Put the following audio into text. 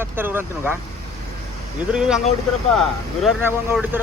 ಹಾಕ್ತಾರೆ ಇವ್ರಂತ ನಿಮ್ಗ. ಇದ್ರಿಗೂ ಹಂಗ ಹೊಡಿತಾರಪ್ಪ, ಮಿರರ್ನ್ಯಾಗ ಹಂಗ ಹೊಡಿತಾರ.